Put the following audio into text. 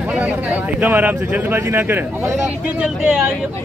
एकदम आराम से, जल्दबाजी ना करें। पीछे चलते हैं यार।